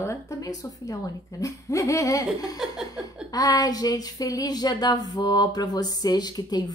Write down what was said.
Também sou filha única, né? Ai, gente, feliz dia da avó para vocês que têm.